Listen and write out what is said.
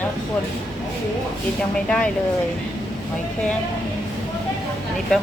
ทุกคน กินยังไม่ได้เลยหอยแครง อันนี้เป็น